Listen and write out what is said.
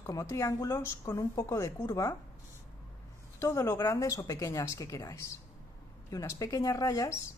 Como triángulos con un poco de curva, todo lo grandes o pequeñas que queráis. Y unas pequeñas rayas.